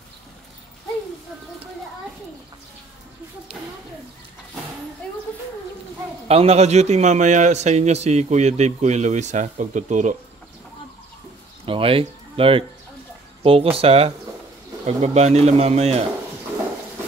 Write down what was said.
Ay, isa po pala ate. Isa po natin. Ay, wag ko po. Ang naka-duty mamaya sa inyo si Kuya Dave, Kuya Luis ha, pagtuturo. Okay? Lark, focus ha. Pagbaba nila mamaya.